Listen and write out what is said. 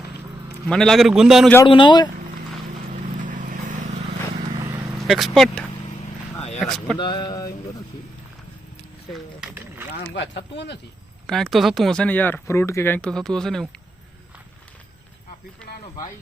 મને લાગે ગુંદાનું ઝાડવું ના હોય. એક્સપર્ટ. ના યાર, ગુંદા એમ તો નથી. આમ કાંઈ થતું નથી. કાંઈક તો થતું હશે ને યાર, ફ્રૂટ કે કાંઈક તો થતું હશે ને એવું. આ પીપળાનો ભાઈ.